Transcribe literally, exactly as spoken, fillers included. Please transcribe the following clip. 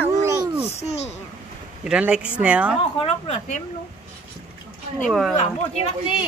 Like snail. You don't like snail? อ๋อเขารับเรือเต็มลูกเต็มเรือโมจิรักซี่.